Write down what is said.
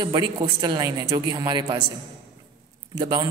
बड़ी coastal line है जो कि हमारे पास है। The boundary.